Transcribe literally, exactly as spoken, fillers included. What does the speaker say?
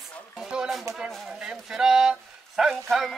शूलं भुशुण्डीं शिरा शङ्खं।